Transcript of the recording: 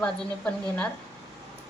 बाजूने पण घेणार.